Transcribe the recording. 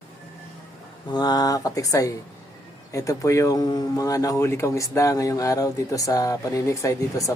Mga katiksay, ito po yung mga nahuli kong isda ngayong araw dito sa paniniksay dito sa